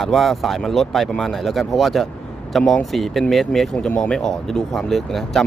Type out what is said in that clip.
ว่าสายมันลดไปประมาณไหนแล้วกัน เพราะว่าจะมองสีเป็นเมตรเมตรคงจะมองไม่ออกจะดูความลึกนะจำ